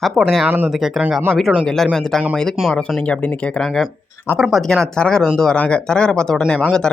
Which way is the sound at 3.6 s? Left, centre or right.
Centre.